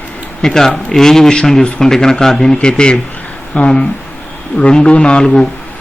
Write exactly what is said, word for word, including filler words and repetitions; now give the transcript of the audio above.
ఇక ఏజ్ విషయం చూసుకుంటే కనుక దీనికైతే ఆమ్, రెండు నాలుగు.